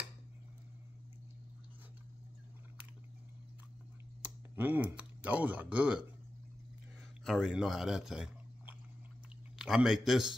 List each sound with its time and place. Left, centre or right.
4.2 s speech: centre
7.2 s speech: centre